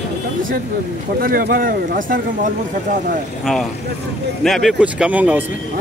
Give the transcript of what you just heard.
पता नहीं, हमारे राजस्थान का माल बहुत खर्चा आता है। हाँ, नहीं, अभी कुछ कम होगा उसमें।